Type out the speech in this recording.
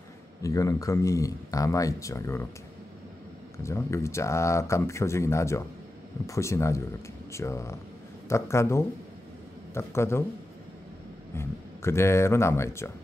이거는 금이 남아있죠. 요렇게. 그죠? 여기 약간 표적이 나죠. 표시 나죠. 이렇게 쭉 닦아도 닦아도 그대로 남아있죠.